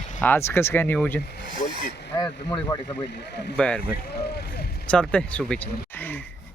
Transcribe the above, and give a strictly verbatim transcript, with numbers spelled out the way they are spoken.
आज कसं काय नियोजन? मुळीवाडीचा बैल. बर बर, चालतंय, शुभेच्छा.